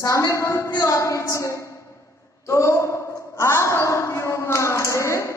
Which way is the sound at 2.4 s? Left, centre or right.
Left.